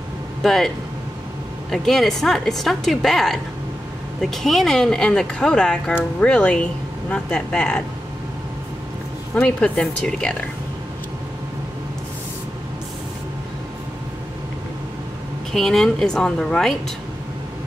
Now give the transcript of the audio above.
But again, it's not too bad. The Canon and the Kodak are really not that bad. Let me put them two together. Canon is on the right.